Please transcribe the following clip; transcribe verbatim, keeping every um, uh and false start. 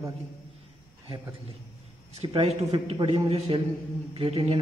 बाकी है पतली। इसकी price to fifty पड़ी है मुझे, सेल ग्रेट इंडियन।